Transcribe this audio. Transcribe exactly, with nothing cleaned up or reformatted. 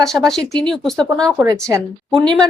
পাশাপাশি তিনি উপস্থাপনাও করেছেন। পূর্ণিমা।